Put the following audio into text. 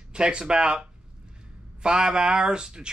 Takes about 5 hours to